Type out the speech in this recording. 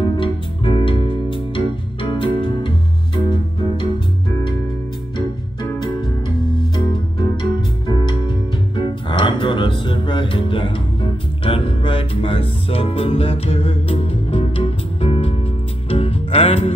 I'm gonna sit right down and write myself a letter and